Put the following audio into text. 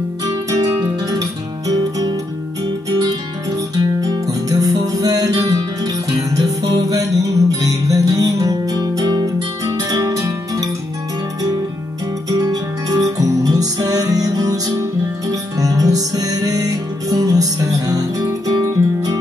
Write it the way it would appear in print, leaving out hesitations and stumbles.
Quando eu for velho, quando eu for velhinho, bem velhinho, como seremos, como serei, como será?